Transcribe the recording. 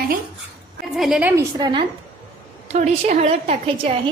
आहे. झालेल्या मिश्रणात थोडीशी हळद टाकायची आहे.